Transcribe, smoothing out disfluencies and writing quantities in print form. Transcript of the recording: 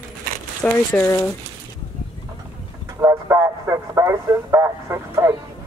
Sorry, Sarah. Let's back 6 spaces, back 6 spaces.